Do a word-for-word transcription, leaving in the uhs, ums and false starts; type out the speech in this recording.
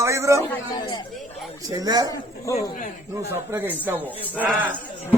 ఐదురా చెల్లె, నువ్వు సపరేట్గా ఇంట్లో పో.